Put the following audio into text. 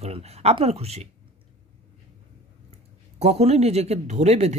করেন, আপনার খুশি। কখনোই নিজেকে ধরে বেঁধে।